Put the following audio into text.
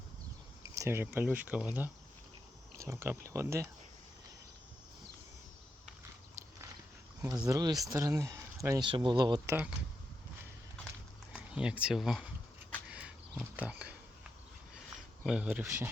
Це вже палючка вода. Це каплі води. З другої сторони раніше було отак. Як цього. Отак. Вигорівши.